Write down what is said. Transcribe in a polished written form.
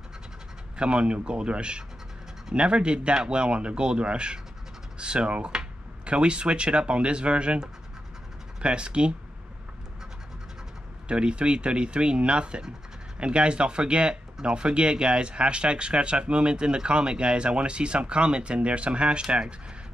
Come on, new Gold Rush. Never did that well on the Gold Rush. So, can we switch it up on this version? Pesky. 33, 33, nothing. And guys, don't forget, guys, hashtag Scratch Life Movement in the comment, guys. I want to see some comments in there, some hashtags.